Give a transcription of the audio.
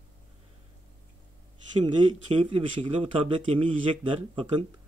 Şimdi keyifli bir şekilde bu tablet yemi yiyecekler. Bakın.